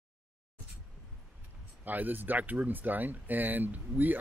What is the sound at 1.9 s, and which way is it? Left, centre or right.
Speech, right.